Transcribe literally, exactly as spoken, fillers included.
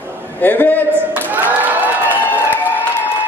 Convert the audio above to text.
Evet.